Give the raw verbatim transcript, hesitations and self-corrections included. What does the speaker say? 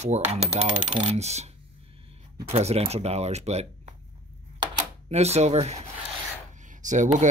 On the dollar coins, presidential dollars, but no silver. So we'll go.